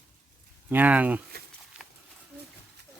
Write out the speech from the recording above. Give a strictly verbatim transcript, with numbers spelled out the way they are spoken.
ย่าง